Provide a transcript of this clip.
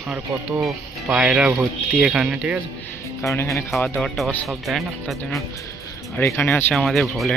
আর কত পায়রা ভর্তি এখানে, ঠিক আছে, কারণ এখানে খাবার দাবারটা সব দেয় না, তার জন্য। আর এখানে আছে আমাদের ভোলে।